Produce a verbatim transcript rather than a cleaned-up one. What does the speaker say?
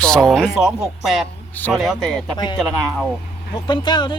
สอง หรือสองหกแปดก็แล้วแต่จะพิจารณาเอา หกเป็นเก้าได้